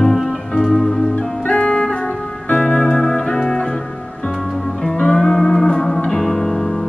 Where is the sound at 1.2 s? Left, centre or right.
Left.